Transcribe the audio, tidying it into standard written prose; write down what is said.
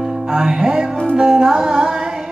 I haven't that I.